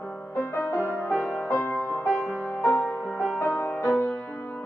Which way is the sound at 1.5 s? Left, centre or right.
Left.